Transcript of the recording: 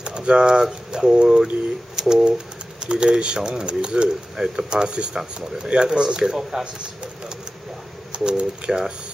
The correlation with persistence model. いや、OK。 Forecast. Yeah. Forecast.